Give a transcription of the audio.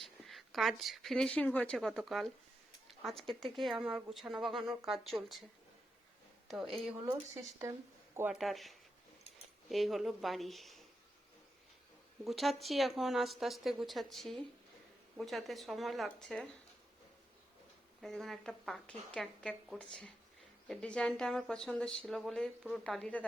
কাজ ফিনিশিং হয়েছে গতকাল, আজকের থেকে আমার গুছানো বাগানোর কাজ চলছে। তো এই হলো সিস্টেম কোয়ার্টার, এই হলো বাড়ি। গুছাচ্ছি এখন, আস্তে আস্তে গুছাচ্ছি, গুছাতে সময় লাগছে। এই দেখুন একটা পাখি ক্যাক ক্যাক করছে। এই ডিজাইনটা আমার পছন্দ ছিল বলে পুরো টালিটা।